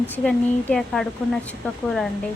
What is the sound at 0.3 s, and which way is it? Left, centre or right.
A woman's voice, centre.